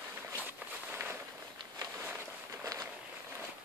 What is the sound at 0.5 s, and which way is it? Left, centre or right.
Walk, right.